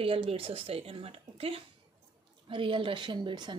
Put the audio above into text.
Real beads వస్తాయి అనమాట. Okay, real Russian beads.